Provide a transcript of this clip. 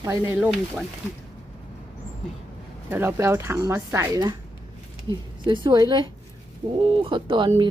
ไว้ในร่มก่อน เดี๋ยวเราไปเอาถังมาใส่นะ นี่สวยๆเลย โอ้ เขาตอนมี